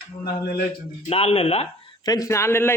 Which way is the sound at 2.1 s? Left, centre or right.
Left.